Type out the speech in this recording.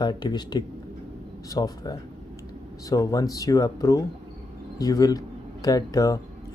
FireTV Stick software. So once you approve, you will get the